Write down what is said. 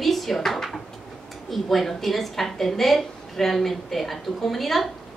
Servicio, ¿no? Y bueno, tienes que atender realmente a tu comunidad.